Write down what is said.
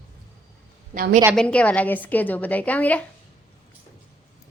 ના, મીરાબેન કેવા લાગે છે કેજો બધા. કા મીરા?